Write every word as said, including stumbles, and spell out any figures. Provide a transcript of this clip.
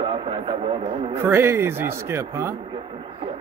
Crazy skip, huh?